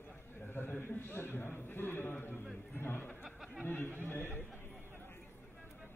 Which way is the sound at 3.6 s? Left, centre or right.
Left.